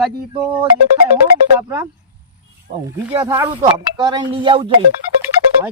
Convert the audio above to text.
હજી તો દેખાય હો સાપરા, પણ ઊંઘી ગયા સારું તો હપકારાઈને લઈ આવું જોઈએ.